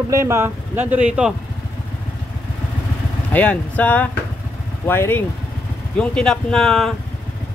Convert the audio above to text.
Problema, nandito. Ayan, sa wiring. Yung tinap na.